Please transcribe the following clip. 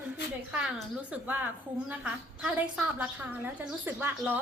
พื้นที่โดยข้างอะรู้สึกว่าคุ้มนะคะ ถ้าได้ทราบราคาแล้วจะรู้สึกว่าล้อ